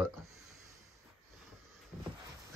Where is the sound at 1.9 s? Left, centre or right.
Centre.